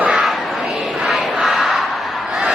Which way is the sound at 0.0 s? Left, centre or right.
Centre.